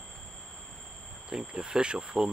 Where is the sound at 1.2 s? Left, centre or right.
Centre.